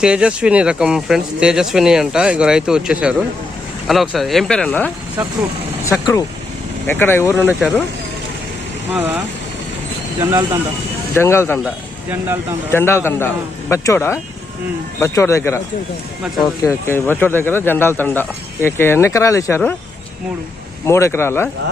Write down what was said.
తేజస్విని రకం ఫ్రెండ్స్, తేజస్విని అంట. ఇక రైతు వచ్చేసారు. అన్న ఒకసారి ఏం పేరన్నా? సక్రు. సక్రు. ఎక్కడ, ఏ ఊరు నుండి వచ్చారు? మాదా జెండాల తండ. జంగాల తండ. జెండాల తండ. జెండాల తండ, బచ్చోడా? బచ్చోడ దగ్గర. ఓకే ఓకే, బచ్చోడ దగ్గర జెండాల తండ. ఓకే, ఎన్ని ఎకరాలు వేశారు? 3. 3 ఎకరాల.